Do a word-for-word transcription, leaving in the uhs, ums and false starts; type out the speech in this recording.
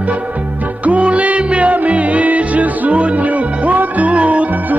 Con i miei amici sogno tutto.